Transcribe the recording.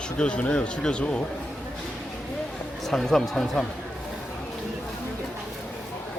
죽여주네요, 죽여줘. 산삼, 산삼.